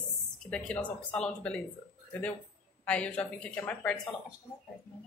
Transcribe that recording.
Que daqui nós vamos pro salão de beleza, entendeu? Aí eu já vim que aqui é mais perto do salão. Acho que é mais perto, né?